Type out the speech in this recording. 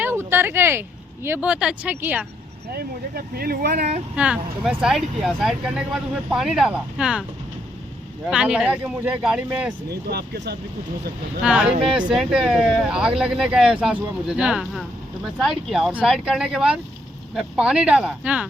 उतर गए, ये बहुत अच्छा किया. नहीं, मुझे जब फील हुआ ना, तो मैं साइड किया. साइड करने के बाद उसमें पानी डाला. ऐसा लगा पानी डाला. कि मुझे गाड़ी में नहीं तो आपके साथ भी कुछ हो सकता था. गाड़ी में सेंट आग लगने का एहसास हुआ मुझे जब, तो मैं साइड किया और साइड करने के बाद मैं पानी डाला.